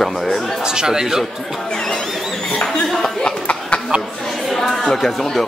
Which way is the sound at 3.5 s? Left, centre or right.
Left.